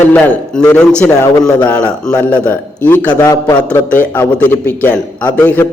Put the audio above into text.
മോഹൻലാൽ നിരഞ്ജനാവുന്നതാണ് നല്ലത്. ഈ കഥാപാത്രത്തെ അവതരിപ്പിക്കാൻ. അദ്ദേഹം.